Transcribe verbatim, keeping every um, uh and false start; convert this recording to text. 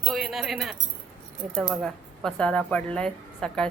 तो येणार आहे ना. इथं बघा, पसारा पडलाय सकाळ.